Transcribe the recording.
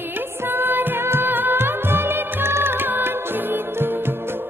साऱ्या दलितांची तू.